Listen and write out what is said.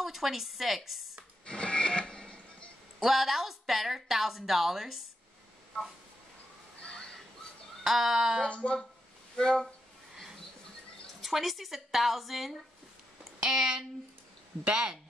With 26. Well, that was better. $1,000. That's one round. 26 1,000 and Ben.